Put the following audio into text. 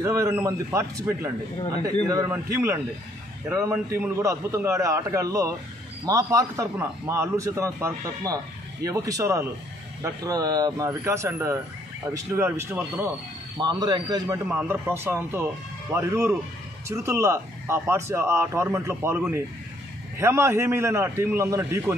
22 మంది పార్టిసిపెంట్లు అండి, అంటే 22 మంది టీములు అండి. 20 మంది టీములు కూడా అద్భుతంగా ఆడే ఆటగాళ్ళలో మా పార్క్ తరఫున, మా అల్లూరి సీతారామ పార్క్ తరఫున యువ కిషోరాలు డాక్టర్ వికాస్ అండ్ విష్ణు గారు, విష్ణువర్ధను మా అందరి ఎంకరేజ్మెంట్, మా అందరి ప్రోత్సాహంతో వారిరువురు చిరుతుల్లా ఆ టోర్నమెంట్లో పాల్గొని హేమా హేమీలైన టీములందరినీ ఢీకొని.